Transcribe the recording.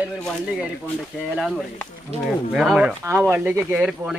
ഒരു വള്ളി കയറി പോകണ്ട ചേലാന്ന് പറയും. ആ വള്ളിക്ക് കയറി പോകണമെങ്കിൽ.